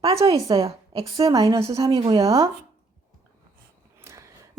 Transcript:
빠져 있어요. x-3이고요.